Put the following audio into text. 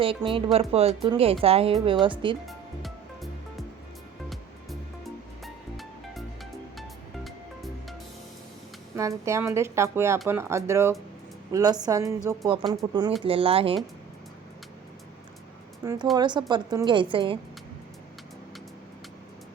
एक मिनिटभर परतून घ्यायचं आहे व्यवस्थित. नंतर त्यामध्येच टाकूया आपण अद्रक लसण जो आपण कुटून घेतलेला आहे. थोडंसं परतून घ्यायचं आहे.